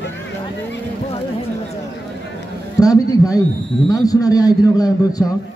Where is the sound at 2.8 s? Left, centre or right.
Centre.